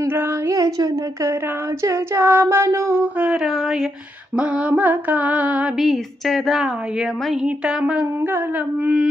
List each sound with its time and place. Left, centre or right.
0.0 s female singing: right
1.8 s a capella: right
4.4 s mantra: centre
5.8 s a woman's voice: centre
7.4 s mantra: centre